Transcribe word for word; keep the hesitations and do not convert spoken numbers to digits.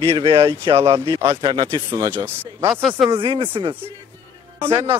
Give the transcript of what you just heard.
Bir veya iki alan değil, alternatif sunacağız. Nasılsınız, iyi misiniz? Sen nasılsın?